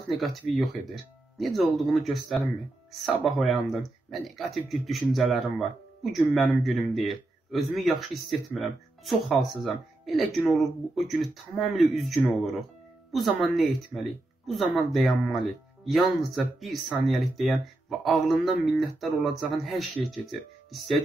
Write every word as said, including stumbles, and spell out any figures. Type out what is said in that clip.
Neqativi yox edir. Necə olduğunu göstərimmi? Sabah oyandın və neqativ düşüncələrin var. Bu gün mənim günüm deyil. Özümü yaxşı hiss etmirəm. Çox halsızam. Elə gün olur, o günü tamamilə üzgün oluruq. Bu zaman nə etməliyik? Bu zaman dayanmalıyıq. Yalnızca bir saniyəlik dayan və ağlından minnətdar olacağın hər şeyə keçir. İstədiyin.